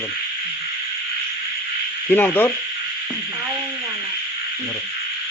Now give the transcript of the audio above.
কি নাম তোর? পায়ন রানা। ধরো।